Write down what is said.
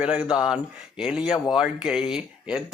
பிறகுதான் எளிய வாழ்க்கை.